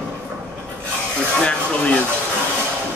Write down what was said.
Which naturally is.